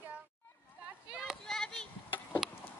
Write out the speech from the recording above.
Got you, Abby.